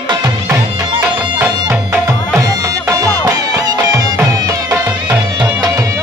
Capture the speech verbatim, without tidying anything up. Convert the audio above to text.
(no speech)